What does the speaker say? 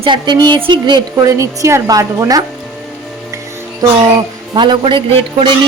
চারটে নিয়েছি, গ্রেট করে নিচ্ছি, আর বাটবো না। তো ভালো করে গ্রেট করে নিয়ে।